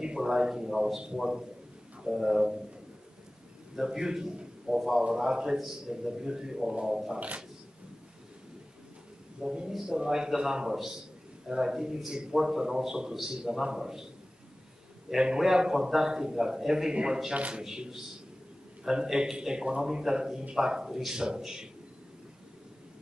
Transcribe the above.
People liking our sport, the beauty of our athletes and the beauty of our talents. The minister liked the numbers, and I think it's important also to see the numbers. And we are conducting at every World Championships an economical impact research.